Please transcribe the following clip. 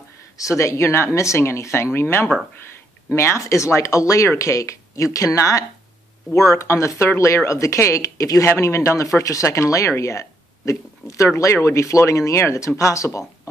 so that you're not missing anything. Remember, math is like a layer cake. You cannot work on the third layer of the cake if you haven't even done the first or second layer yet. The third layer would be floating in the air. That's impossible.